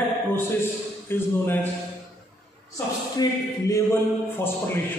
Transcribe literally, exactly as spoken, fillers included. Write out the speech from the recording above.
That process is known as substrate level phosphorylation.